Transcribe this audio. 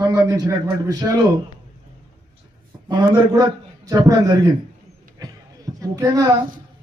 సంబంధించినటువంటి విషయాలు మనందరికి కూడా చెప్పడం జరిగింది. ముఖ్యంగా.